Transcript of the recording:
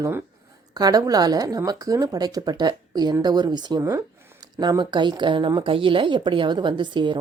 கடவுளால் நமக்குன்னு படைக்கப்பட்ட எந்த ஒரு விஷயமும் நம்ம கையில் எப்படியாவது வந்து சேரும்.